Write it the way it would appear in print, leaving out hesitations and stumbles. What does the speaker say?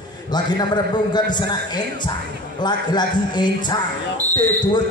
Lagi nomor punggung di sana Encang, lagi-lagi Encang. Di.